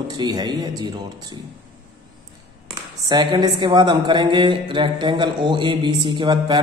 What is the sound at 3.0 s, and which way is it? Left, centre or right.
A woman's voice, centre.